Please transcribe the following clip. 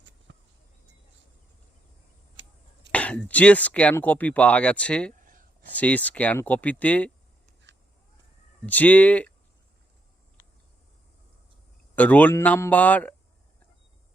যে scan copy পাওয়া গেছে, সেই স্ক্যান কপিতে যে রোল নাম্বার।